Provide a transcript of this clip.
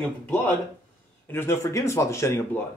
Of blood, and there's no forgiveness without the shedding of blood.